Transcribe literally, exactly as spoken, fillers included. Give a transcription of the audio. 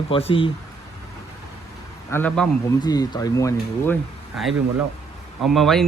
ปสี่ อัลบั้มผมที่ต่อยมวยนี่โอ้ยหายไปหมดแล้ว เอามาไว้